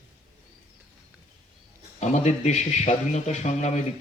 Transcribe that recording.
আমাদের দেশের স্বাধীনতা সংগ্রামের।